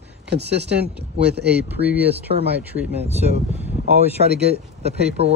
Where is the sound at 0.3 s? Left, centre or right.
Right.